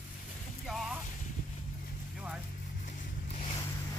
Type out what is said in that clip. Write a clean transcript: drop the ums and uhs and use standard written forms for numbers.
Trúng gió. Đúng rồi.